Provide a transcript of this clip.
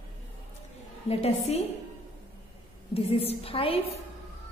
Let us see. This is 5.